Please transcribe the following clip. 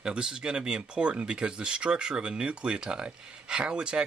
Now this is going to be important because the structure of a nucleotide, how it's